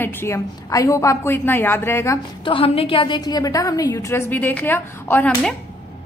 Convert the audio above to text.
Endometrium. I hope आपको इतना याद रहेगा। तो हमने क्या देख लिया बेटा, हमने यूट्रस भी देख लिया और हमने